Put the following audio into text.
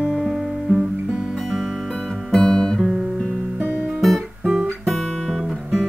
(no speech)